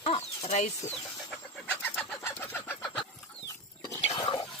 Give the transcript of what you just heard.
Rice.